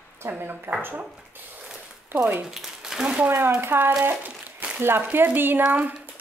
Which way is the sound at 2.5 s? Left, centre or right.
Centre.